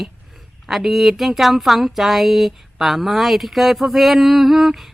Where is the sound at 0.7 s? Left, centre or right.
Centre.